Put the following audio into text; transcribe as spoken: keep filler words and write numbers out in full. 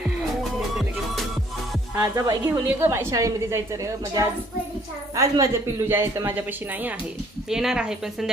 देते लगेच. हा, जा बाई, घेऊन ये ग बाई, शाळेमध्ये जायचं रे. म्हणजे आज आज माझं पिल्लू जे आहे तर माझ्यापाशी नाही आहे, येणार आहे पण संध्या.